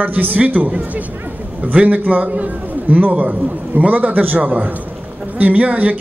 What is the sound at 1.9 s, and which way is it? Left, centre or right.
A man's voice, right.